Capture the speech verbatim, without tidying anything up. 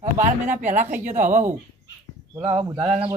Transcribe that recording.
હવે બાર મહિના પહેલા ખાઈ ગયો તો હવે હું. બોલો, હવે બુધાલાલને.